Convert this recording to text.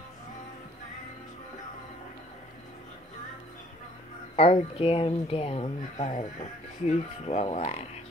Our Down Down Barbecues will last.